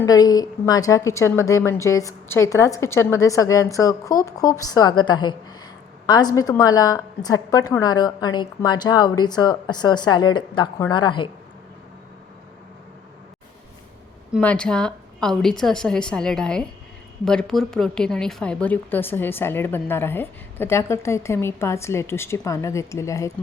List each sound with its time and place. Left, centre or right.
0.0 s a woman's voice: centre
14.3 s a woman's voice: centre